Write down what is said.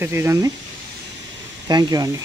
ఇదండి. Thank you అండి.